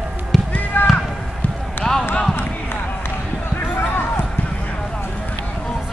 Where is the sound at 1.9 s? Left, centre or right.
Centre.